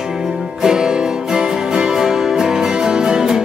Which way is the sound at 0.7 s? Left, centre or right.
Centre.